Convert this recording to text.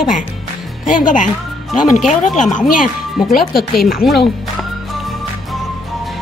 Các bạn thấy không các bạn? Đó, mình kéo rất là mỏng nha, một lớp cực kỳ mỏng luôn.